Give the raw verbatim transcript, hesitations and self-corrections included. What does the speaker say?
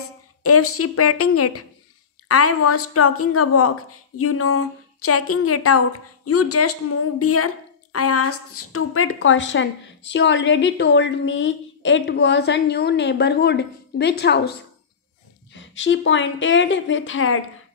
If she petting it. I was talking a walk, you know, checking it out. You just moved here? I asked stupid question. She already told me it was a new neighborhood. Which house? She pointed with head.